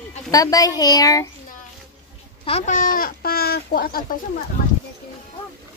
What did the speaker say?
Bye-bye, hair. Ha, pa, kuha ka pa siya.